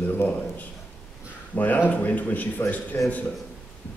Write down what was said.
Their lives. My aunt went when she faced cancer.